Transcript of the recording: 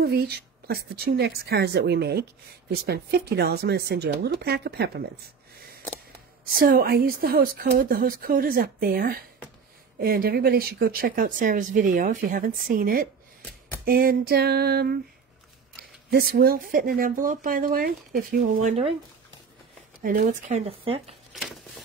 Of each, plus the two next cards that we make. If you spend $50, I'm going to send you a little pack of peppermints. So I used the host code. The host code is up there. And everybody should go check out Sarah's video if you haven't seen it. And this will fit in an envelope, by the way, if you were wondering. I know it's kind of thick.